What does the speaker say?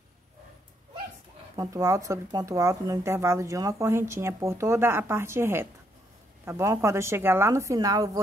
Ponto alto sobre ponto alto no intervalo de uma correntinha por toda a parte reta, tá bom? Quando eu chegar lá no final, eu vou